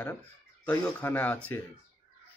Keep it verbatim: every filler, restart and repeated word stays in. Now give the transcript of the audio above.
तैयो खाना अच्छे है।